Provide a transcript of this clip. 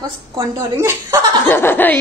Was contouring.